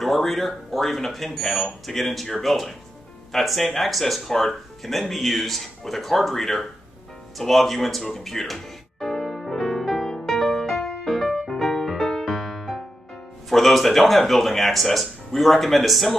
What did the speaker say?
Door reader or even a pin panel to get into your building. That same access card can then be used with a card reader to log you into a computer. For those that don't have building access, we recommend a similar